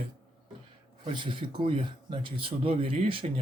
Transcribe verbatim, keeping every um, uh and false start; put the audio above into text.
Фальсифікує, значить, судові рішення.